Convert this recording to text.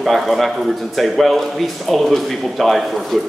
Back on afterwards and say, well, at least all of those people died for a good